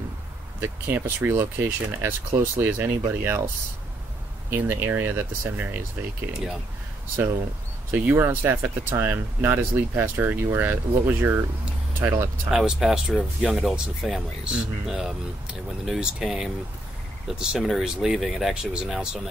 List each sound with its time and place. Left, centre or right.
0.6 s speech: right
4.5 s speech: right
7.9 s speech: right
12.4 s speech: centre